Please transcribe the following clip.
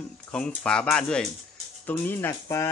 ของฝาบ้านด้วย ตรงนี้หนักไป